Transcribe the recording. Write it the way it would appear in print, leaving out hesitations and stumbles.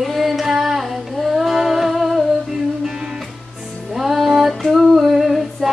I love you, it's not the words.